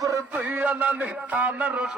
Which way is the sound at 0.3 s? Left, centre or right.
Right.